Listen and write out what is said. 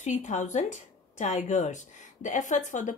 3,000 tigers. The efforts for the